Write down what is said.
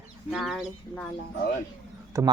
તાણ લાલા. આવે ને. તો.